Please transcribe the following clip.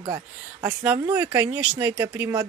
Основное, конечно, это